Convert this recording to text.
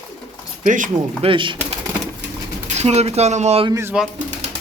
5 mi oldu? 5. Şurada bir tane mavimiz var.